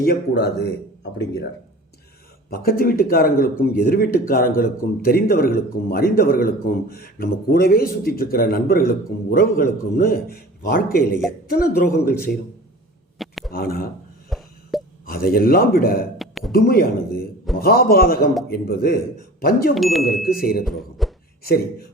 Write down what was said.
செய்யக்கூடாது அப்படிங்கிறார். பக்கத்து வீட்டுக்காரங்களுக்கும் எதிர் வீட்டுக்காரங்களுக்கும் தெரிந்தவர்களுக்கும் அறிந்தவர்களுக்கும் நம்ம கூடவே சுற்றிட்டு இருக்கிற நண்பர்களுக்கும் உறவுகளுக்கும்னு வாழ்க்கையில் எத்தனை துரோகங்கள் செய்கிறோம். ஆனால் அதையெல்லாம் விட கொடுமையானது மகாபாதகம் என்பது பஞ்சபூதங்களுக்கு செய்கிற துரோகம். சரி,